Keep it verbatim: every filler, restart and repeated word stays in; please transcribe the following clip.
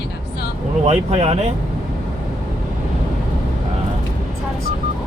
오늘 와이파이 안 해? 아. 잠시 후.